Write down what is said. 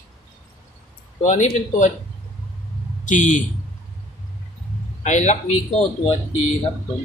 ตัวนี้เป็นตัว G Hilux Vigo ตัว G ครับผม